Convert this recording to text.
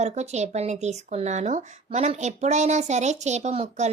వరకు చేపల్ని తీసుకున్నాను. మనం ఎప్పుడైనా సరే చేప ముక్కలు.